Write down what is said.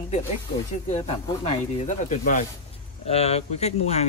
Tiện ích của chiếc thảm cốp này thì rất là tuyệt vời. Quý khách mua hàng.